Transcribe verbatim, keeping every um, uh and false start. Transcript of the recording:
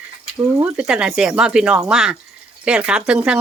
อู้ยเป็นตาหน่าแซ่บมาพี่น้องมาแฟนคลับทั้งทั้ง